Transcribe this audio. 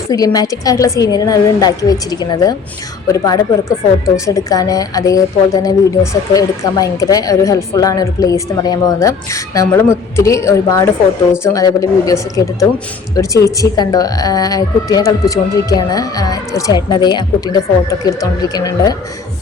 ഫിലിമാറ്റിക് ആയിട്ടുള്ള സീനറിയാണ് അവർ ഉണ്ടാക്കി വെച്ചിരിക്കുന്നത്. ഒരുപാട് പേർക്ക് ഫോട്ടോസ് എടുക്കാൻ, അതേപോലെ തന്നെ വീഡിയോസൊക്കെ എടുക്കാൻ ഭയങ്കര ഒരു ഹെൽപ്ഫുള്ളാണ് ഒരു പ്ലേസ് എന്ന് പറയാൻ പോകുന്നത്. നമ്മളും ഒത്തിരി ഒരുപാട് ഫോട്ടോസും അതേപോലെ വീഡിയോസൊക്കെ എടുത്തു. ഒരു ചേച്ചി കണ്ടോ, കുട്ടീനെ കളിപ്പിച്ചുകൊണ്ടിരിക്കുകയാണ്. ഒരു ചേട്ടനതേ ആ കുട്ടീന്റെ ഫോട്ടോ ഒക്കെ എടുത്തുകൊണ്ടിരിക്കുന്നുണ്ട്.